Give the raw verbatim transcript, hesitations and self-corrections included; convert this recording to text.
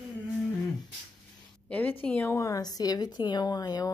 Everything you want, see everything you want, you want.